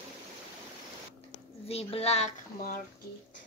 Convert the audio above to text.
The Black Market.